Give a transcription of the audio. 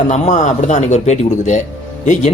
அந்த அம்மா அப்படிதான் அன்னைக்கு ஒரு பேட்டி கொடுக்குது.